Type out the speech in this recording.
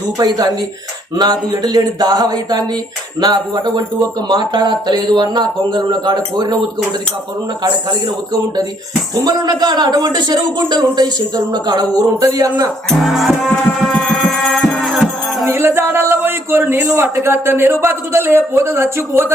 దూపైతాంది, నాకు ఎడలేని దాహం అయితాంది, నాకు అటువంటి ఒక్క మాట్లాడత్తలేదు అన్న. కొంగలున్న కాడ కోరిన ఉతక ఉంటది, కప్పలున్న కాడ కలిగిన ఉతక ఉంటది, తుమ్మలున్న కాడ అటువంటి చెరువు కుంటలు ఉంటాయి, చింతలున్న కాడ ఊరు ఉంటది అన్న. నీళ్ళ జాడల్ల పోయి కోరు నీళ్లు పట్టకత్త నేను బతుకుతలే పోతే చచ్చిపోతా.